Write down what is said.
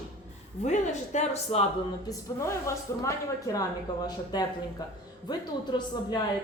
Ви лежите розслаблено, під спиною у вас турманєва кераміка ваша тепленька. Ви тут розслабляєте.